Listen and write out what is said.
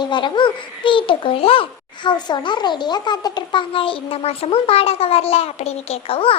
வரவும் வீட்டுக்குள்ள house owner ரெடியாக காத்துட்டு இருப்பாங்க. இந்த மாசமும் வாடகை வரல அப்படின்னு கேட்கவும்.